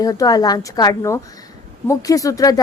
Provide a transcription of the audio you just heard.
હતો. આ લાંચ કાર્ડનો મુખ્ય સૂત્રધાર.